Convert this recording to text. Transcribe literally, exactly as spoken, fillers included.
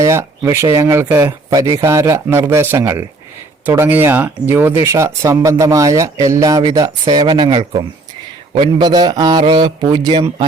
വിഷയങ്ങൾക്ക് പരിഹാര നിർദ്ദേശങ്ങൾ തുടങ്ങിയ ജ്യോതിഷ സംബന്ധമായ എല്ലാവിധ സേവനങ്ങൾക്കും ഒൻപത് ആറ് പൂജ്യം.